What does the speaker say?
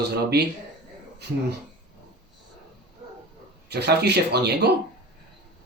Zrobi? Przekształcił się w Oniego?